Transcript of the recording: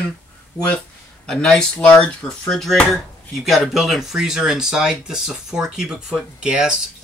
With a nice large refrigerator. You've got a built-in freezer inside. This is a 4 cubic foot gas